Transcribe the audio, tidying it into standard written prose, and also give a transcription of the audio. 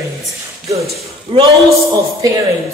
Good. Roles of parents.